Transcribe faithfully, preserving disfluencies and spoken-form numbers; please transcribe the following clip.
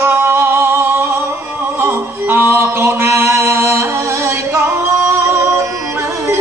អកូនអើយកូន។